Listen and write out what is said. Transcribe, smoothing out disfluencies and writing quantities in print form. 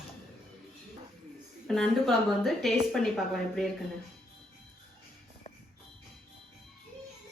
இப்போ நண்டு குழம்பு வந்து டேஸ்ட் பண்ணி பார்க்கலாம் எப்படி இருக்குன்னு.